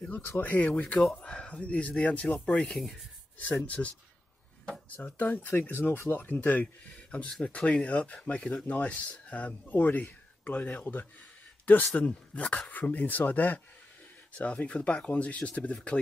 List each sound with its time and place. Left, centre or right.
0.0 s speech: left